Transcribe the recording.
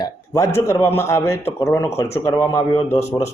વાત જો કરવામાં આવે તો કરોડોનો ખર્ચો કરવામાં આવ્યો, 10 વર્ષ.